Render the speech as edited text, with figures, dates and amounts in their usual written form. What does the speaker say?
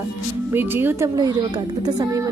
మీ జీవితంలో ఇది ఒక అద్భుత సమయం.